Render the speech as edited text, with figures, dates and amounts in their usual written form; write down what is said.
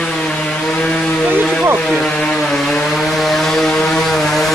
To idź bokiem.